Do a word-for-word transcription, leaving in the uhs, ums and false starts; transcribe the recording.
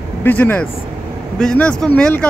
Business. Business तो mail का।